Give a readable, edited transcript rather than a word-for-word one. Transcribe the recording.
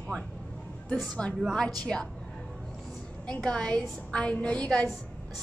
One. This one right here. And guys, I know you guys.